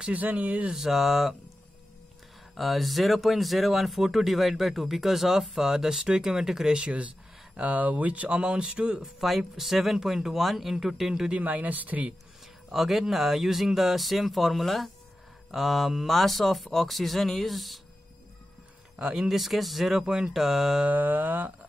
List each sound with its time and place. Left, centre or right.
0.1 s speech: right
0.7 s speech: centre
2.5 s speech: centre
9.0 s speech: centre
11.3 s speech: right
12.7 s speech: centre
18.9 s speech: centre
20.0 s speech: centre
20.8 s speech: right